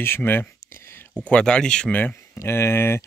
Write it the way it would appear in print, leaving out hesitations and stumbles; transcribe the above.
Układaliśmy.